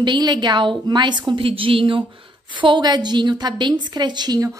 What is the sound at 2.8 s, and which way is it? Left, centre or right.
A woman's voice, right.